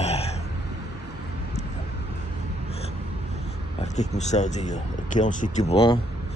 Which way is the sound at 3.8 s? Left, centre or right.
Centre.